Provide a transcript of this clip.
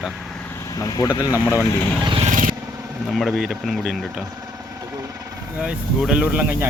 കേട്ടോ. നമ്മുടെ കൂട്ടത്തിൽ നമ്മുടെ വണ്ടിയുണ്ട്, നമ്മുടെ വീരപ്പനും കൂടി ഉണ്ട് കേട്ടോ. ഗൂഡല്ലൂരെല്ലാം കഴിഞ്ഞ്.